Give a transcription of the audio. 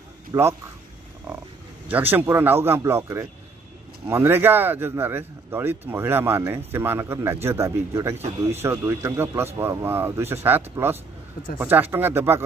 Block Jagatsinghpur Naugaon ବ୍ଲକରେ ମନରେଗା ଯୋଜନାରେ ଦଳିତ ମହିଳାମାନେ ସେମାନଙ୍କର ନ୍ୟାଯ୍ୟ ଦାବି, ଯେଉଁଟାକି ସେ 202 ଟଙ୍କା ପ୍ଲସ୍ 207 ପ୍ଲସ୍ 50 ଟଙ୍କା ଦେବା।